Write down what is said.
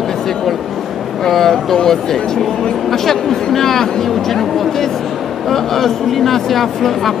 De secol 20. Așa cum spunea Eugeniu Botez, Sulina se află acum.